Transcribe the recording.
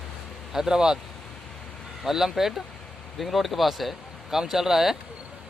Hyderabad मल्लमपेट ring road के पास है, काम चल रहा है।